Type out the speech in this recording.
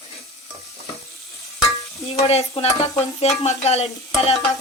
ఇవి కూడా వేసుకున్నాక కొంచెంసేపు మగ్గాలండి. కరివేపాకు.